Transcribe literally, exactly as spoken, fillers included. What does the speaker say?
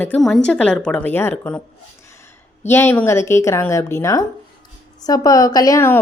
எனக்கு மஞ்சள் கலர் புடவையாக இருக்கணும். ஏன் இவங்க அதை கேட்குறாங்க அப்படின்னா, ஸோ அப்போ கல்யாணம்.